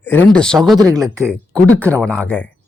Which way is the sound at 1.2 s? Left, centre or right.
Centre.